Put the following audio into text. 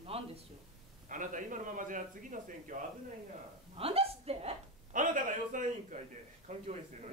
なんでしょう。あなた今のままじゃ次の選挙危ないな。なんですって？あなたが予算委員会で環境衛生の